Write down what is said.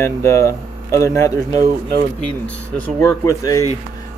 And other than that, there's no impedance. This will work with a